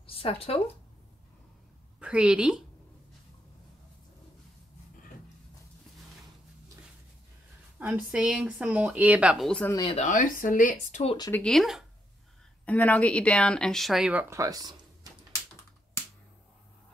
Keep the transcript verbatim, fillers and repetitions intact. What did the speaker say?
Subtle, pretty. I'm seeing some more air bubbles in there though, so let's torch it again and then I'll get you down and show you up close.